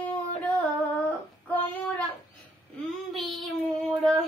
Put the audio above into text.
Komuram Bheemudo.